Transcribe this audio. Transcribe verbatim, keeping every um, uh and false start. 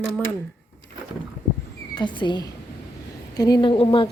Naman. Kasi, kaninang umaga.